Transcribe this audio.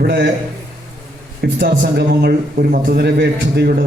ഇവിടെ ഇഫ്താർ സംഗമങ്ങൾ ഒരു മതനിരപേക്ഷതയുടെ